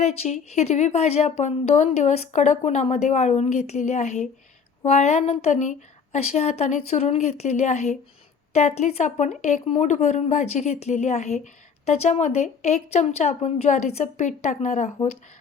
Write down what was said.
याची हिरवी भाजी आपण 2 दिवस कडक उन्हामध्ये वाळवून घेतलेली आहे. वाळल्यानंतर अशी हाताने चुरून घेतलेली आहे. त्यातलीच आपण एक मूठ भरून भाजी घेतलेली आहे. त्याच्यामध्ये 1 चमचा आपण ज्वारीचं पीठ टाकणार आहोत.